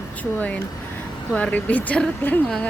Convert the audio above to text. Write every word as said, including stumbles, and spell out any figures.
Join Quarry Beach. Charot lang mga.